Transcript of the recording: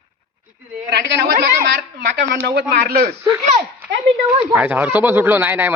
राणीच्या 90 माका मार, माका 90 मारलं. सुटलंय. ए, मी 90. आणि हरसो पण सुटलो. नाही नाही.